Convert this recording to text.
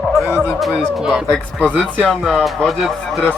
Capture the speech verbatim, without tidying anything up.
Ja chcę coś powiedzieć, Kuba. Ekspozycja na bodziec.